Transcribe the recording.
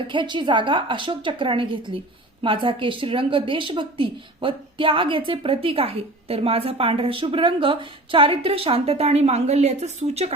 चरख्याची जागा अशोक चक्राने घेतली. माझा केशरी रंग देशभक्ती व त्याग याचे प्रतीक आहे, तर माझा पांढरा शुभ्र रंग चारित्र्य, शांतता आणि मांगल्याचं सूचक.